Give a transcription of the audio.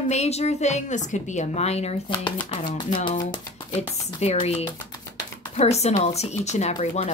Major thing. This could be a minor thing. I don't know. It's very personal to each and every one